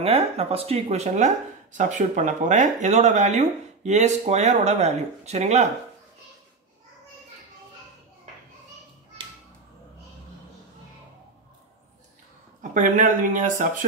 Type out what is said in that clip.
நான் ஃபஸ்ட் ஈக்குவேஷனில் சப்ஸ்டியூட் பண்ண போகிறேன். எதோட வேல்யூ? ஏ ஸ்கொயரோட வேல்யூ. சரிங்களா? அப்போ என்ன எழுதுவீங்க?